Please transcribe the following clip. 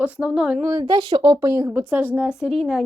Основною, ну не те, що опенінг, бо це ж не серійне.